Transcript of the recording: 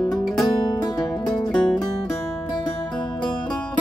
(no speech)